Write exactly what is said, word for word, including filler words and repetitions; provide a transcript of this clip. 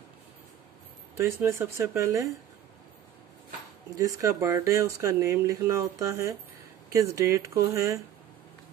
तो इसमें सबसे पहले जिसका बर्थडे है उसका नेम लिखना होता है, किस डेट को है।